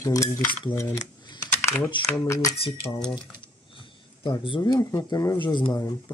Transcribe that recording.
Дисплеєм. От що мені цікаво. Так, з увімкнути ми вже знаємо.